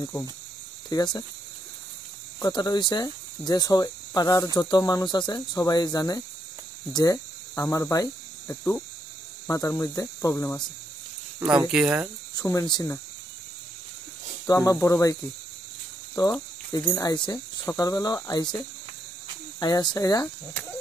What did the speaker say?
কম, ঠিক আছে। কথাটা হইছে যে সবাই পাড়ার যত মানুষ আছে সবাই জানে যে আমার ভাই একটু মাথার মধ্যে প্রবলেম আছে। নাম কি? হ্যাঁ, সুমেন সিনহা। তো আমার বড় ভাই কি, তো এদিন আইছে, সকালবেলাও আইছে, আয়া সাইরা।